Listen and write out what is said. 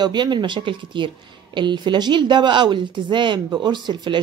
وبيعمل مشاكل كتير. الفلاجيل ده بقى والالتزام بقرص الفلاجيل.